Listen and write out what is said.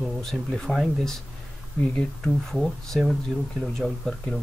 So simplifying this, we get 2470 kilojoule per kilogram.